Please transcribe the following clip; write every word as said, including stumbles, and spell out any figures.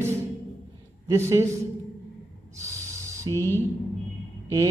This is C A.